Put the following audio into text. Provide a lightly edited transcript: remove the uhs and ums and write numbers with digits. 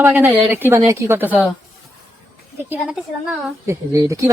বাগানে এটা কি বানিয়ে কি করতেছ? এটা কি বানাতেছিলাম না? এটা কি?